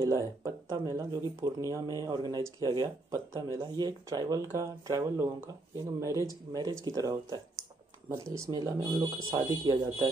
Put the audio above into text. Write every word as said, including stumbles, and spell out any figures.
मेला है पत्ता मेला, जो कि पूर्णिया में ऑर्गेनाइज किया गया पत्ता मेला। ये एक ट्राइबल का ट्राइबल लोगों का एक मैरिज मैरिज की तरह होता है। मतलब इस मेला में उन लोग का शादी किया जाता है।